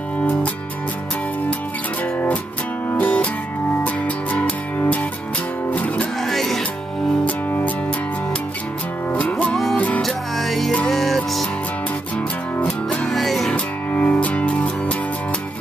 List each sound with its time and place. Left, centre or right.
2.9 s music: left
6.2 s music: centre
7.2 s music: left
9.1 s music: centre
10.0 s music: centre
12.2 s music: centre
13.0 s music: centre
13.9 s music: centre